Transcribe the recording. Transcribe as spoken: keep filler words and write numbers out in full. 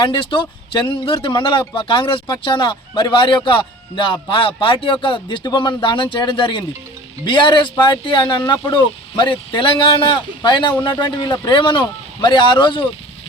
ఖండిస్తూ చందుర్తి మండల ప- కాంగ్రెస్ పక్షాన మరి వారి యొక్క ఆ, పా- పార్టీ యొక్క దిష్టిబొమ్మను దహనం చేయడం జరిగింది. బీఆర్ఎస్ పార్టీ అని అన్నప్పుడు మరి తెలంగాణ పైన ఉన్నటువంటి వీళ్ళ ప్రేమను మరి ఆ రోజు.